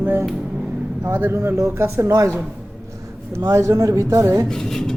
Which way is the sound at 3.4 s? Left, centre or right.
Right.